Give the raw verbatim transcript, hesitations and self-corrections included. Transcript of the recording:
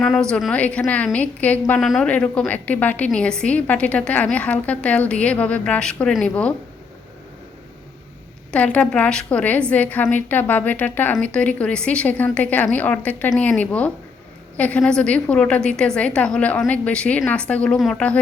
বানানোর জন্য এখানে আমি কেক বানানোর এরকম একটি বাটি নিয়েছি। বাটিটাতে আমি হালকা তেল দিয়ে এভাবে ব্রাশ করে নিব। তেলটা ব্রাশ করে যে খামিরটা বা বেটারটা আমি তৈরি করেছি সেখান থেকে আমি অর্ধেকটা নিয়ে নিব। এখানে যদি পুরোটা দিতে যাই তাহলে অনেক বেশি নাস্তাগুলো মোটা হয়ে।